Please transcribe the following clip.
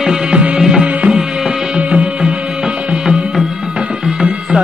(no speech)